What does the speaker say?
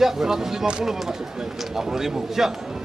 Siap, 150 Bapak. 50.000. Siap.